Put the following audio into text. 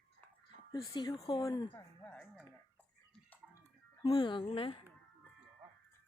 ดูสิทุกคน เหมืองนะ